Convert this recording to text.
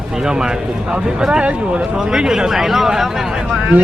นี่ก็มากลุ่ม ก็ได้อยู่นี่อยู่หลายรอบแล้วไม่มา